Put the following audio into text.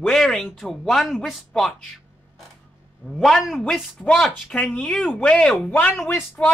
Wearing to one wristwatch. One wristwatch. Can you wear one wristwatch?